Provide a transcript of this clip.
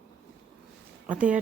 आता या.